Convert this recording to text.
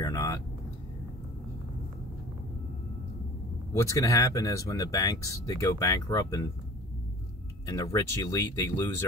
Or not. What's going to happen is when the banks, they go bankrupt and the rich elite, they lose